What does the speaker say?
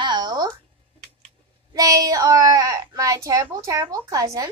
They are my terrible, terrible cousins.